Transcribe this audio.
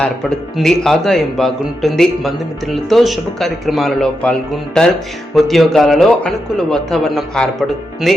ఏర్పడుతుంది. ఆదాయం బాగుంటుంది. బంధుమిత్రులతో శుభ కార్యక్రమాలలో పాల్గొంటారు. ఉద్యోగాలలో అనుకూల వాతావరణం ఏర్పడుతుంది.